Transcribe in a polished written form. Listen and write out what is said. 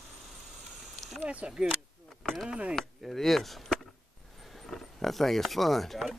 Well, that's a good gun, ain't it? It is. That thing is fun. Got it.